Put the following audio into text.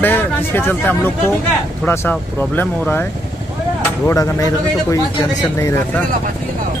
है, जिसके चलते हम लोग को थोड़ा सा प्रॉब्लम हो रहा है। रोड अगर नहीं रहता तो कोई टेंशन नहीं रहता।